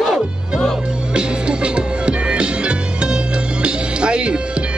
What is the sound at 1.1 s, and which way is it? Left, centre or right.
Music, right.